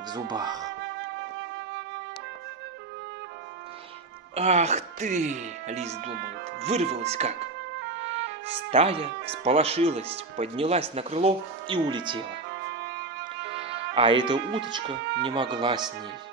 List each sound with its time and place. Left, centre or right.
0.1 s speech: centre
4.4 s speech: right
8.6 s speech: right
13.9 s speech: centre